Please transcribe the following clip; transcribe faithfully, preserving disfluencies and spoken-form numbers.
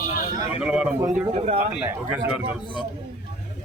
మంగళవారం లోకేష్ గారు కలుస్తున్నాం.